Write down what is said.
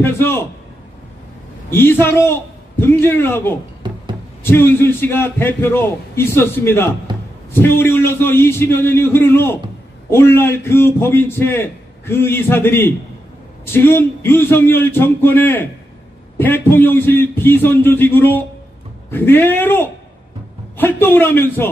해서 이사로 등재를 하고 최은순 씨가 대표로 있었습니다. 세월이 흘러서 20여 년이 흐른 후 오늘날 그 법인체 그 이사들이 지금 윤석열 정권의 대통령실 비선 조직으로 그대로 활동을 하면서.